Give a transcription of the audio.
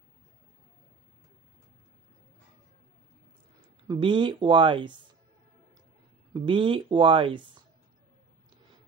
Be wise. Be wise.